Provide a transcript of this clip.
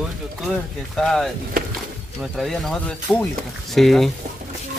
Un youtuber que está, nuestra vida nosotros es pública. Sí. ¿Verdad?